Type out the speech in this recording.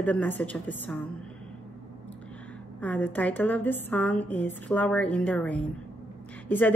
The message of the song. The title of the song is Flower in the Rain. Isa.